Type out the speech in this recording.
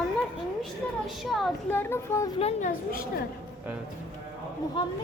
Adamlar inmişler aşağı, adlarını falan filan yazmışlar. Evet. Muhammed.